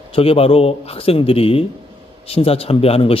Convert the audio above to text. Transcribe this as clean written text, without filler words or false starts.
저게 바로 학생들이 신사참배하는 것이.